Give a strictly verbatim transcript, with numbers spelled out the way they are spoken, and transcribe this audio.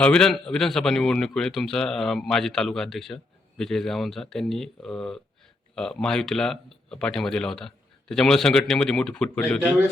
अ, विधान विधानसभा निवडणुकीवेळी तुमचा अ, माजी तालुका अध्यक्ष बेचाळीस गावांचा त्यांनी अ, अ, महायुतीला पाठिंबा दिला होता, त्याच्यामुळे संघटनेमध्ये मोठी फूट पडली होती. त्यावेळेस.